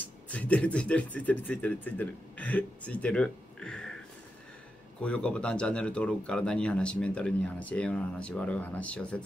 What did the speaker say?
ついてるついてるついてるついてるついてるついてる。高評価ボタン、チャンネル登録、体にいい話、メンタルにいい話、栄養の話、笑う話、小説。